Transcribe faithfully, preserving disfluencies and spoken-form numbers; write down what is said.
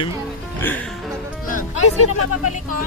Ay, sino mapapalikod?